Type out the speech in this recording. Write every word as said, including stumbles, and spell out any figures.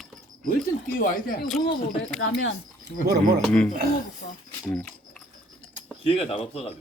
뭐든 끼워야 돼. 이거 고모부 매- 라면. 뭐라 뭐라. 음, 고모부 거. 기회가 잘 없어가지고.